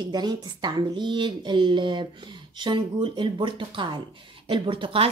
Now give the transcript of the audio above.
تقدرين تستعملين شلون نقول البرتقال.